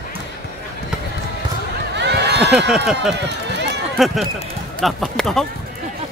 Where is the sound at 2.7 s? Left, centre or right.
Centre.